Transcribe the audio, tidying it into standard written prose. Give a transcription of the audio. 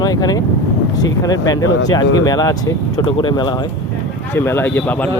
এখানে সেইখানের প্যান্ডেল হচ্ছে, আজকে মেলা আছে, ছোট করে মেলা হয়। সে মেলায় যে বাবার।